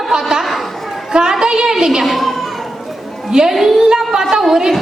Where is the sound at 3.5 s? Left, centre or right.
Centre.